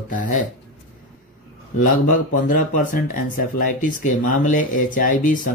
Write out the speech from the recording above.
होता है। लगभग 15% एन्सेफलाइटिस के मामले HIV।